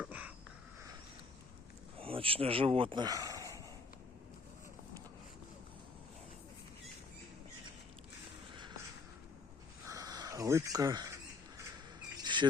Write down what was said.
Ночне животне. Липка ще.